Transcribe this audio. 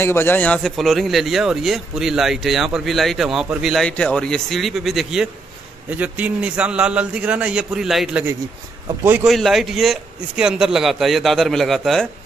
के बजाय यहाँ से फ्लोरिंग ले लिया और ये पूरी लाइट है, यहाँ पर भी लाइट है, वहाँ पर भी लाइट है। और ये सीढ़ी पे भी देखिए, ये जो 3 निशान लाल लाल दिख रहा है ना, ये पूरी लाइट लगेगी। अब कोई कोई लाइट ये इसके अंदर लगाता है, ये दादर में लगाता है।